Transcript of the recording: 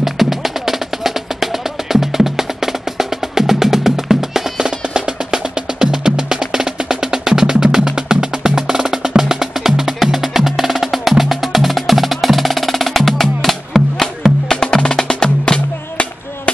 Williams, ladies and gentlemen.